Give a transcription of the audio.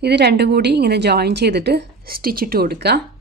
ഇത് രണ്ടും കൂടി ഇങ്ങനെ ജോയിൻ ചെയ്തിട്ട് സ്റ്റിച്ചിട്ട് കൊടുക്കുക.